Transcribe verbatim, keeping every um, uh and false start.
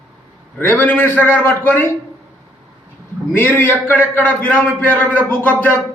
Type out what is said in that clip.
Revenue minister గారు పట్టుకొని మీరు ఎక్కడెక్కడ బినామీ పేర్ల మీద భూ కబ్జా.